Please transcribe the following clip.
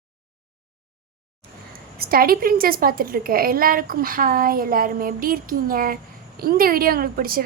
Study princess பார்த்துட்ருக்க எல்லாருக்கும் hi. எல்லாரும் எப்படி இருக்கீங்க? இந்த வீடியோ உங்களுக்கு பிடிச்சிருந்தா.